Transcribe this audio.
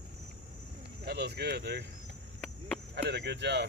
That looks good, dude. I did a good job.